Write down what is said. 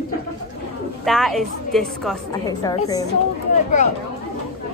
That is disgusting. I hate sour cream. It's so good, bro.